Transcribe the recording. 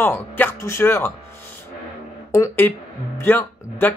Cartoucheur. On est bien d'accord.